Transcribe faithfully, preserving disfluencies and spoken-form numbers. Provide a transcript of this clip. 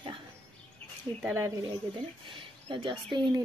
ಈ ಥರ ರೆಡಿಯಾಗಿದ್ದೇನೆ. ಜಾಸ್ತಿ ಏನಿಲ್ಲ.